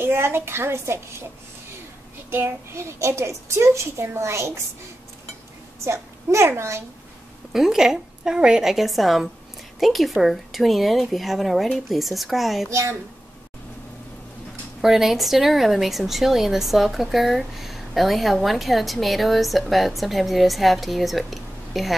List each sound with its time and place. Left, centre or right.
0.0 s a child's voice: right
2.3 s a child's voice: right
5.9 s a child's voice: right
7.5 s a woman's voice: centre
12.6 s a child's voice: right
14.8 s a woman's voice: centre